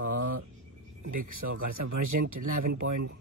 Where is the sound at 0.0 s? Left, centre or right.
Right.